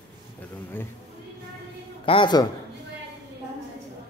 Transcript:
हेरौँ है कहाँ छ।